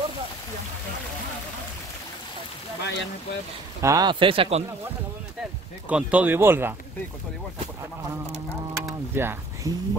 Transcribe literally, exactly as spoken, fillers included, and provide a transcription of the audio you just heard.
Vaya, no se puede. Ah, se echa con, con todo y bolsa. Sí, con todo y bolsa, porque es más fácil para sacarlo. Ah, ya.